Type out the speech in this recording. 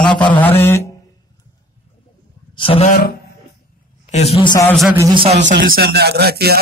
थाना प्रभारी सदर एसपी साहब से, डीजी साहब सभी से हमने आग्रह किया।